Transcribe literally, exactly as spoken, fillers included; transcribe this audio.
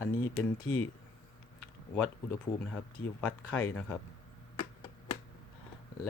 อันนี้เป็นที่ วัดอุณหภูมินะครับ ที่วัดไข้นะครับ